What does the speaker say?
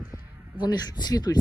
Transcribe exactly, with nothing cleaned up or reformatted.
Вони ж цвітуть.